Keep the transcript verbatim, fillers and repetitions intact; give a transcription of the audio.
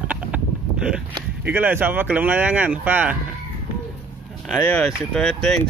Iki lho sapa gelem layangan, Pak. Ayo situ edeng.